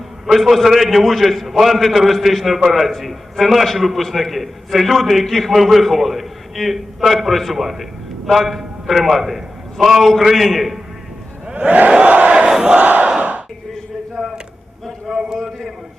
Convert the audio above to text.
Безпосередню участь в антитерористичній операції. Це наші випускники, це люди, яких ми виховали. І так працювати, так тримати. Слава Україні! Кришниця Дмитра Володимировича.